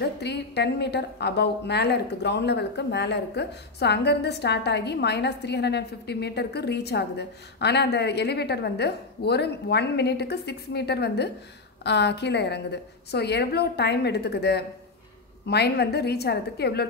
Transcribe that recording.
310 metre above மேலே இருக்குது, ground லெவலுக்கு மேலே இருக்குது. ஸோ அங்கேருந்து ஸ்டார்ட் ஆகி -350 மீட்டருக்கு ரீச் ஆகுது. ஆனால் அந்த எலிவேட்டர் வந்து ஒரு 1 மினிட்டுக்கு 6 மீட்டர் வந்து கீழே இறங்குது. ஸோ எவ்வளோ டைம் எடுத்துக்குது மைன் வந்து ரீச் ஆகிறதுக்கு, எவ்வளோ?